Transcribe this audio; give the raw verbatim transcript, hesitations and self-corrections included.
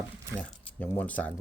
เนี่ยอย่างมวลสาร